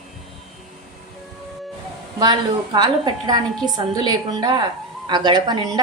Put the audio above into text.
వాళ్ళు కాలు పెట్టడానికి సందు లేకుండా ఆ గడప నిండా.